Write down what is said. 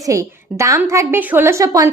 দাম থাকবে 1650।